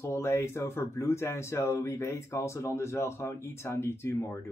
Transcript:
Heeft over bloed en zo. Wie weet kan ze dan dus wel gewoon iets aan die tumor doen.